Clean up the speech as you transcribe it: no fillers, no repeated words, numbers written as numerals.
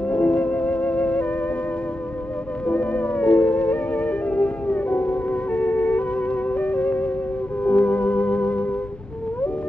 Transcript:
(no speech)